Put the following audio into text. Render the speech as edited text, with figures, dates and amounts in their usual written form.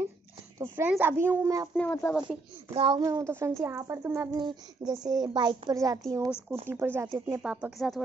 तो फ्रेंड्स अभी हूँ मैं अपने मतलब अभी गांव में हूँ। तो फ्रेंड्स यहाँ पर तो मैं अपनी जैसे बाइक पर जाती हूँ, स्कूटी पर जाती हूँ अपने पापा के साथ।